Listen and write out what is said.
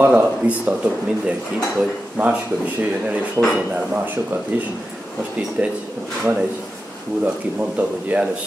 Arra biztatok mindenkit, hogy máskor is jöjjön el, és hozzon el másokat is. Most itt van egy úr, aki mondta, hogy először.